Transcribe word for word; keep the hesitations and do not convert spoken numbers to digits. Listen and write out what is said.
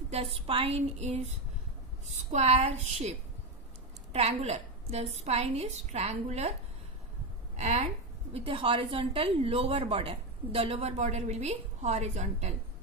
The spine is square shape, triangular. The spine is triangular and with a horizontal lower border. The lower border will be horizontal.